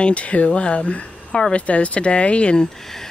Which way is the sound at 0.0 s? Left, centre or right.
Left.